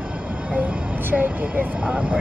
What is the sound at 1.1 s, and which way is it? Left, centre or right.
Vehicle, right.